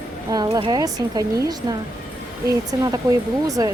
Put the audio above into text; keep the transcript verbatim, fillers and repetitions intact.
Легесенька, ніжна. І ціна такої блузи.